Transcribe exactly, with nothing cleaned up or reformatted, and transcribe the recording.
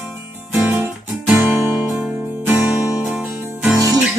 She